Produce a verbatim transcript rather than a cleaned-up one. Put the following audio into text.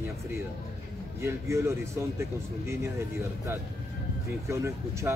Frida, y él vio el horizonte con sus líneas de libertad. Fingió no escuchar.